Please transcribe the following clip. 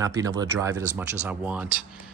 Not being able to drive it as much as I want.